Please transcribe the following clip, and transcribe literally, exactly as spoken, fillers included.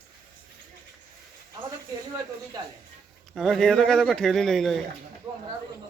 હવે તો થેલી હોય તો બી ચાલે. હવે કહે તો કહેતો કે ઠેલી લઈ લો. તો.